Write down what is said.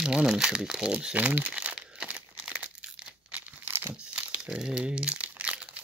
One of them should be pulled soon. Let's see.